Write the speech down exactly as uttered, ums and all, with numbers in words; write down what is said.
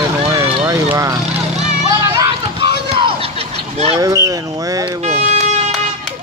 De nuevo, ahí va. Vuelve de nuevo.